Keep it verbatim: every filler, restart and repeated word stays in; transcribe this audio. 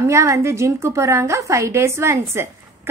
Ramya வந்து ஜிம்க்கு போறாங்க five days once.